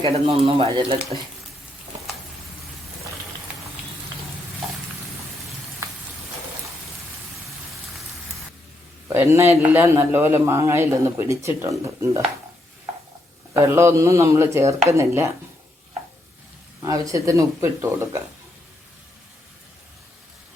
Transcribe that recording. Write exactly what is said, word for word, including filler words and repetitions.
കിടന്നൊന്ന് വഴലട്ടെ. എണ്ണയെല്ലാം നല്ലപോലെ മാങ്ങായിലൊന്ന് പിടിച്ചിട്ടുണ്ട്. ഉണ്ടോ? വെള്ളമൊന്നും നമ്മൾ ചേർക്കുന്നില്ല. ആവശ്യത്തിന് ഉപ്പിട്ട് കൊടുക്കാം.